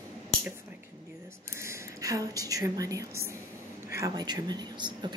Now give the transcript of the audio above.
If I can do this. How to trim my nails. How I trim my nails. Okay.